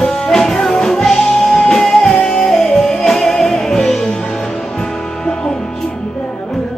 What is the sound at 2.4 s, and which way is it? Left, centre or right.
Music, centre.